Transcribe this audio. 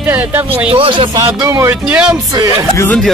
Что же подумают немцы? Wir sind.